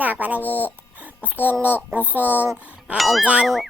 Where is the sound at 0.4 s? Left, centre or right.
Left.